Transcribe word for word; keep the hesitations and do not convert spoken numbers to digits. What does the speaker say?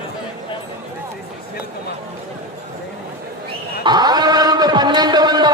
ఆరవ రౌండ్ పన్నెండు వందల.